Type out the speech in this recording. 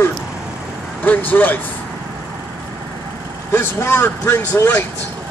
Brings life. His word brings light.